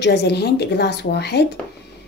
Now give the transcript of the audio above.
جوز الهند glass واحد.